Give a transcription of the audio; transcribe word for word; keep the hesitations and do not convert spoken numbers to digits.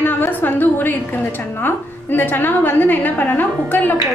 Hours வந்து ஊறி இருக்கு இந்த சன்னா. இந்த சன்னாவை வந்து நான் என்ன பண்ணேன்னா குக்கரில் போட்டு.